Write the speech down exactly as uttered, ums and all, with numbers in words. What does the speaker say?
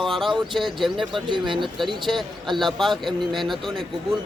વાળાઓ છે, જેમને પર જે મહેનત કરી છે, અલ્લાહ પાક એમની મહેનતોને કબૂલ.